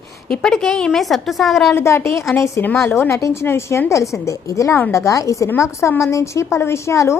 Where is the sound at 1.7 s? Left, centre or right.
Left.